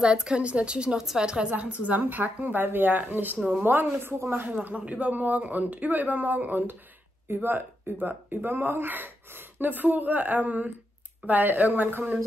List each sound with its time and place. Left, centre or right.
0.0 s a woman's voice: centre; by 4.6 s right
4.6 s speech: right